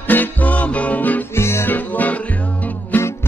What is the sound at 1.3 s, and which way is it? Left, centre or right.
Music, left.